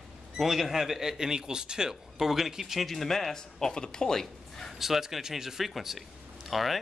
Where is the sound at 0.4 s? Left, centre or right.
Centre.